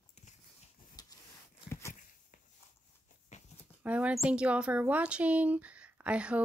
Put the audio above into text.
I want to thank you all for watching. I hope